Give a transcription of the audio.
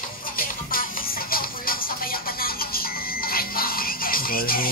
Galing.